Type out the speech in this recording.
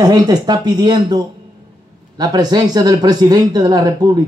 Gente está pidiendo la presencia del presidente de la República.